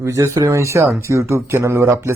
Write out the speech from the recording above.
विजय सूर्यवंशी आमच्या युट्यूब चॅनलवर आपले.